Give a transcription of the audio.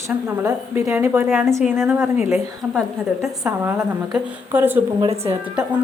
നമ്മൾ ബിരിയാണി പോലെയാണ് ചെയ്യുന്നതെന്ന് പറഞ്ഞില്ലേ. അപ്പോൾ അതിനകത്തോട്ട് സവാള നമുക്ക് കുറച്ച് ഉപ്പും കൂടെ ചേർത്തിട്ട് ഒന്ന്